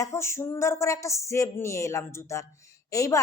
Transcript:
দেখো সুন্দর করে একটা শেপ নিয়ে এলাম জুতার। এইবার।